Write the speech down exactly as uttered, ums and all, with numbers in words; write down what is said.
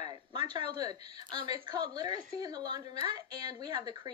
My childhood. Um, it's called Literacy in the Laundromat, and we have the creator.